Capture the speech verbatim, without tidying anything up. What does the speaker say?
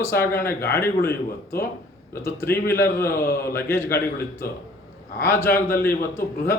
ಸಾಗಣೆ ಗಾಡಿಗಳು ಇವತ್ತು ಇವತ್ತು three wheeler luggage ಗಾಡಿಗಳಿತ್ತು. ಆ ಜಾಗದಲ್ಲಿ ಇವತ್ತು ಬೃಹತ್.